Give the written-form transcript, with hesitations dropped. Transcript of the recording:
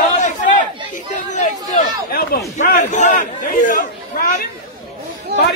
Keep them legs up. Elbow. Ride it, ride it. There you go. Ride it. Body.